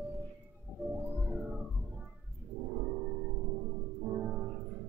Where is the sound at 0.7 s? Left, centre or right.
Centre.